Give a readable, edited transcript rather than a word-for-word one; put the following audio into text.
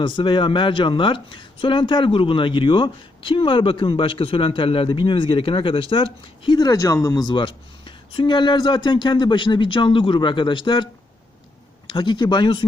Veya mercanlar sölenter grubuna giriyor. Kim var bakın başka sölenterlerde bilmemiz gereken arkadaşlar? Hidra canlımız var. Süngerler zaten kendi başına bir canlı grubu arkadaşlar. Hakiki banyo.